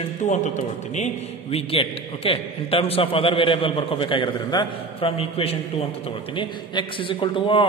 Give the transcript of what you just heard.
Two ಅಂತ ತಗೊಳ್ತೀನಿ. We get, okay, in terms of other variable ಬರ್ಕೋಬೇಕಾಗಿರೋದ್ರಿಂದ from equation two ಅಂತ ತಗೊಳ್ತೀನಿ. X is equal to what?